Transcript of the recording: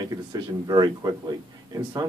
Make a decision very quickly. In some